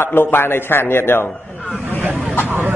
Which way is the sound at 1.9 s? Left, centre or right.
Right.